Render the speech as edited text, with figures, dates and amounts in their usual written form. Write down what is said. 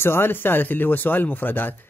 السؤال الثالث اللي هو سؤال المفردات.